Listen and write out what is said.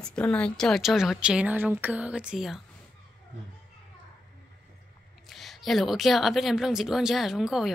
Txiv duab no coj tso zov tsev no zoo kawg koj txiv os. Yog lawv ua kiag ob peb niag nplooj txiv duab ntshe zoo nkauj yom.